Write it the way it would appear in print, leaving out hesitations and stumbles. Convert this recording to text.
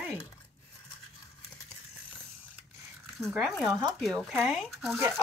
Right. Grammy will help you, okay? We'll get